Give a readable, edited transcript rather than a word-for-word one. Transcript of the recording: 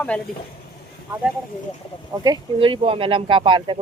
മേലടി അതേ കൂടെ. ഓക്കെ, ഇതുവഴി പോകാൻ മേലെ നമുക്ക് ആ പാലത്തെ.